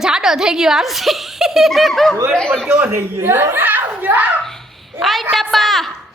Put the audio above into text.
જાડો થઈ ગયો આરસી. પણ કેવો થઈ ગયો? આય ટપા.